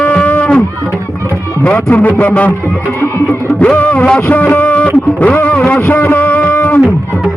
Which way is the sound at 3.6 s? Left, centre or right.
Left.